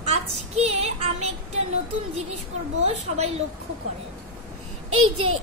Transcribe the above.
আজকে আমি একটা নতুন জিনিস করব, সবাই লক্ষ্য করেন। এই যে।